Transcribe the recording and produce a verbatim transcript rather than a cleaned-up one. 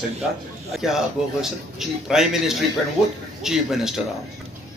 کتھ کیٛاہ گوٚو حٲصِل؟ Chief prime ministry پٮ۪ٹھ ووت چیف منسٹر آو۔